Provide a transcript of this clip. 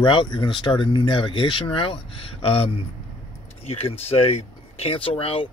Route, you're going to start a new navigation route. You can say cancel route.